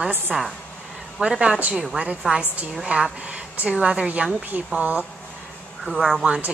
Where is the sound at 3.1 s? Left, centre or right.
Right.